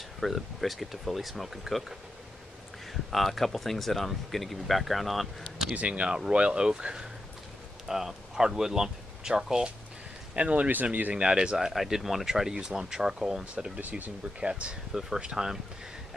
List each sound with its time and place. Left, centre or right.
0.2 s speech: centre
5.8 s speech: right
10.3 s speech: right
10.7 s speech: right
11.1 s speech: centre
11.7 s speech: centre
13.7 s speech: right
14.4 s speech: right